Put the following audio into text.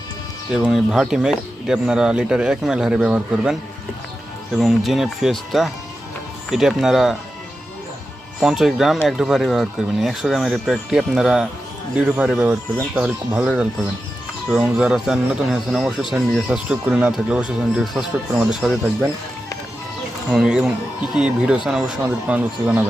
এবং এই ভার্টিমেক, এটি আপনারা লিটারে 1 ml হারে ব্যবহার করবেন। এবং জিনেপ ফিয়েস্তা, এটি আপনারা 50 গ্রাম এক ঢোপারে ব্যবহার করবেন। 100 গ্রামের এই প্যাকটি আপনারা দুই ঢোপারে ব্যবহার করবেন, তাহলে খুব ভালো রেজাল্ট পাবেন। এবং যারা চ্যানেল নতুন হয়েছেন, অবশ্যই চ্যানেলটিকে সাবস্ক্রাইব করে না থাকলে অবশ্যই চ্যানেলটিকে সাবস্ক্রাইব করে আমাদের সাথে থাকবেন। এবং কী কী ভিডিও চান, অবশ্যই আমাদের কমেন্ট বক্সে জানাবেন।